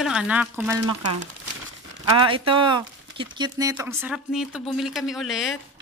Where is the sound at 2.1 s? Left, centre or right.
Centre.